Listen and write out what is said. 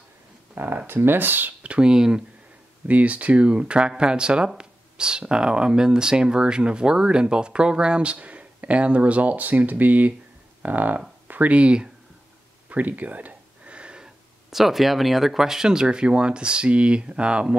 to miss between these two trackpad setups. I'm in the same version of Word in both programs, and the results seem to be pretty good. So if you have any other questions, or if you want to see more